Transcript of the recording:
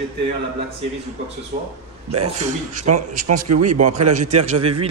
GTR, la Black Series ou quoi que ce soit? Je pense que oui. Je pense que oui. Bon, après la GTR que j'avais vue,